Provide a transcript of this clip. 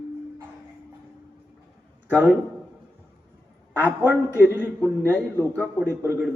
कारण आपण केलेली पुण्याई लोकापुढे प्रगट.